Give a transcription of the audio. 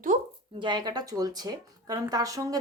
জায়গাটা চলছে, কারণ তার সঙ্গে।